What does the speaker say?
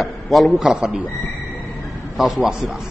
Waa lagu kala fadhiya. Taas waa sidaas.